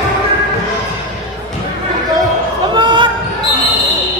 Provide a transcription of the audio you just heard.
Come on.